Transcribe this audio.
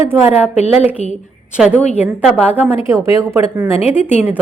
ద్వారా పిల్లలకి చదువు ఎంత బాగా మనకి ఉపయోగపడుతుంది అనేది దీని.